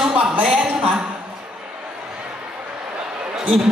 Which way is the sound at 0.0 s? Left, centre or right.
Right.